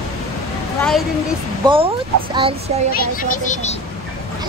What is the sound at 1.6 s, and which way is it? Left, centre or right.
Speech, centre.